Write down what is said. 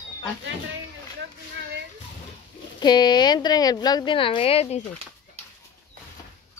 Que entre en el blog de una vez, dice.